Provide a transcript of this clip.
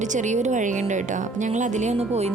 ഒരു ചെറിയൊരു വഴിയുണ്ട് കേട്ടോ. അപ്പോൾ ഞങ്ങൾ അതിലേ ഒന്ന് പോയി.